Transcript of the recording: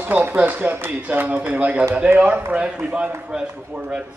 It's called Fresh Cut Beats. I don't know if anybody got that. They are fresh. We buy them fresh before we ride the